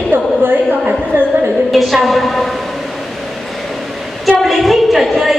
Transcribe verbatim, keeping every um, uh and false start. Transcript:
Tiếp tục với câu hỏi thứ tư có nội dung như sau. Trong lý thuyết trò chơi.